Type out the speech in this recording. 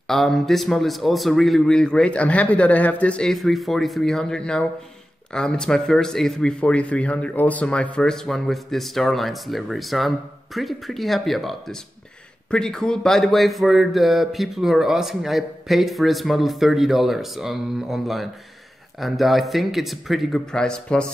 This model is also really, really great. I'm happy that I have this A340-300 now. It's my first A340-300, also my first one with this Starlines livery. So I'm pretty, pretty happy about this. Pretty cool. By the way, for the people who are asking, I paid for this model $30 online. And I think it's a pretty good price, plus